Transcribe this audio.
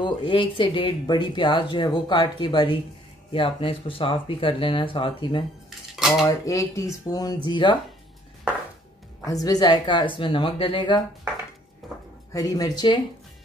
तो 1 से 1.5 बड़ी प्याज जो है वो काट के बारीक, या आपने इसको साफ़ भी कर लेना है साथ ही में। और 1 टीस्पून ज़ीरा, हस्बे ज़ायका इसमें नमक डलेगा, हरी मिर्चें।